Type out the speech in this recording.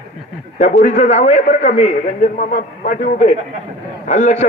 त्या बोरीचं जावं आहे बरं का मी, रंजन मामा पाठी उभे आहेत. आलं लक्षात?